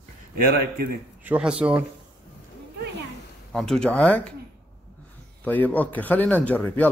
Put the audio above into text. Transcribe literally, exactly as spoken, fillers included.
إيه رأيك كده؟ شو حسون؟ عم توجعك؟ طيب okay، خلينا نجرب، يلا.